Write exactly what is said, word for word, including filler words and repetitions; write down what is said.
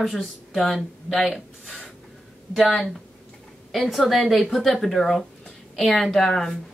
I was just done. I, done. And so then they put the epidural, and um,